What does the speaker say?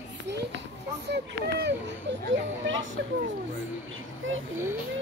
See? They're so cool. They eat vegetables. They eat.